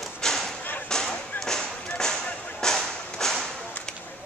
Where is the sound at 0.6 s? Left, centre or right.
Left.